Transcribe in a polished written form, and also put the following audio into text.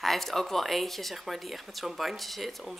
Hij heeft ook wel eentje, zeg maar, die echt met zo'n bandje zit om